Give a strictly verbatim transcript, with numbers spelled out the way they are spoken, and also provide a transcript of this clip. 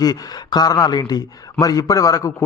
కారణాలేంటి? మరి ఇప్పటి వరకు?